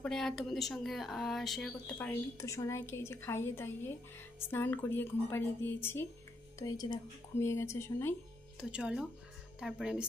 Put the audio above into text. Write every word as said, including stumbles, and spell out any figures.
পরে আর তোমাদের সঙ্গে শেয়ার করতে পারিনি। তো সোনাইকে এই যে খাইয়ে দাইয়ে স্নান করিয়ে ঘুম পাড়িয়ে দিয়েছি। তো এই যে দেখো ঘুমিয়ে গেছে সোনাই। তো চলো তারপরে আমি।